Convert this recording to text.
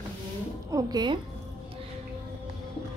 Okay.